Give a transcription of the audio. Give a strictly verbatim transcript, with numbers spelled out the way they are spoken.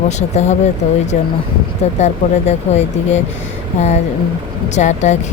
বসাতে হবে, তো ওই জন্য। তো তারপরে দেখো এইদিকে চাটা।